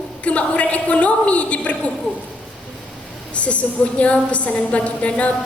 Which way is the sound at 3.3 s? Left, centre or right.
Left.